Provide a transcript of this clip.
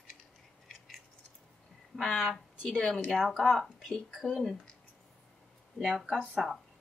มาที่เดิมอีกแล้วก็พลิกขึ้น แล้วก็สอด